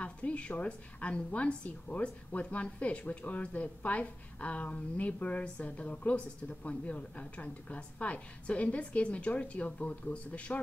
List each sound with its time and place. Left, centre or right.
0.0 s a woman's voice: left